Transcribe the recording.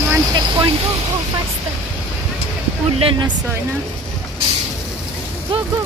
One checkpoint, go, go faster. Woodland also, होइन? Go, go.